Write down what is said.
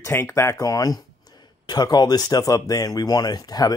Tank back on, tuck all this stuff up then. We want to have it.